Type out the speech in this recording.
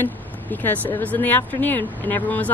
Because it was in the afternoon and everyone was